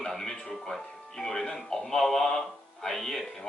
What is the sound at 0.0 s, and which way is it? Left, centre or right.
Speech, centre.